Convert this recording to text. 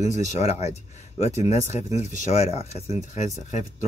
ننزل الشوارع عادي. دلوقتي الناس خايفة تنزل في الشوارع، خايفة تروح.